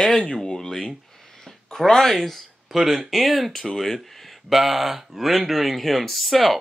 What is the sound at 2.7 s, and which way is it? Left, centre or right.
Speech, centre.